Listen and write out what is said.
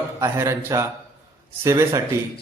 आहेरांच्या सेवेसाठी.